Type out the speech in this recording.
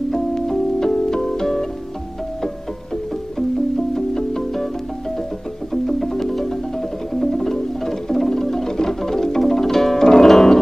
(no speech)